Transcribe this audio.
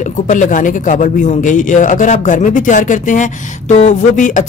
ऊपर लगाने के काबिल भी होंगे। अगर आप घर में भी तैयार करते हैं तो वो भी।